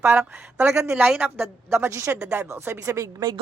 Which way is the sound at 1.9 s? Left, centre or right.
Right.